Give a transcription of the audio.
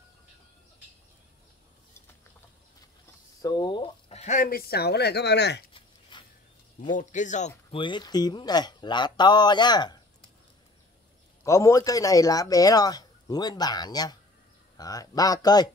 Số 26 này các bác này. Một cái giò quế tím này, lá to nhá. Có mỗi cây này lá bé thôi, nguyên bản nhá. Đấy, 3 cây.